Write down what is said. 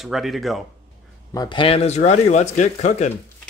Ready to go. My pan is ready. Let's get cooking.